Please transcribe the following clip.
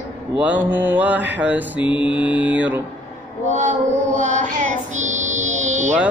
وهو حسير. وهو حسير.